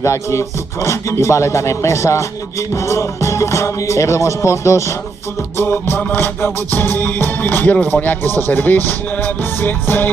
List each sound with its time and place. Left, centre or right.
0.0 s music: left